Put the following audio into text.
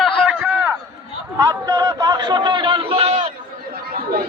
পয়সা আপনারা বাক্সতে দান করবেন।